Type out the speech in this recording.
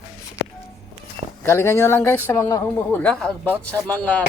Galingan nyo lang guys sa mga humuhula about sa mga